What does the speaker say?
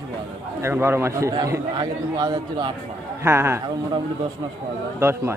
পাওয়া যাচ্ছে। এখন 12 মাসই। আগে তো পাওয়া যাচ্ছিল 8 মাস। হ্যাঁ হ্যাঁ। এখন মোটামুটি 10 মাস পাওয়া যায়। 10 মাস।